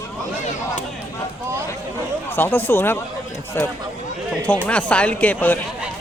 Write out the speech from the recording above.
2-0ครับเสิร์ฟ ทงหน้าซ้ายลิเกเปิด